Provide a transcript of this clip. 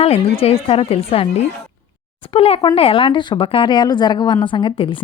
ఎందుకు చేయిస్తారో తెలుసా అండి? పసుపు లేకుండా ఎలాంటి శుభకార్యాలు జరగవన్న సంగతి తెలిసింది.